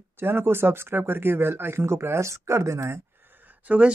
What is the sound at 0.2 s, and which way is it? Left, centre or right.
Speech, right.